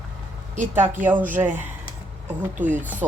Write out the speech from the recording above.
І так я вже готую.